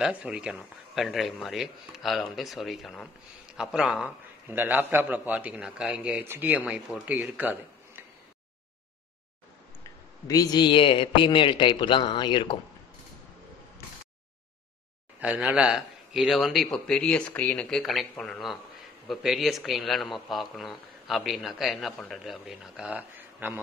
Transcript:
சொருகிக்கணும், pen drive மாதிரி அதில் வந்து சொருகிக்கணும். அப்புறம் இந்த லேப்டாப்பில் பார்த்தீங்கன்னாக்கா இங்கே HDMI போட்டு இருக்காது, VGA female type தான் இருக்கும். அதனால் இதை வந்து இப்போ பெரிய ஸ்க்ரீனுக்கு கனெக்ட் பண்ணணும். இப்போ பெரிய ஸ்க்ரீனில் நம்ம பார்க்கணும் அப்படின்னாக்கா என்ன பண்ணுறது அப்படின்னாக்கா நம்ம